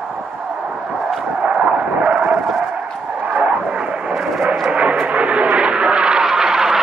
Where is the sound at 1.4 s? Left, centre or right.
Right.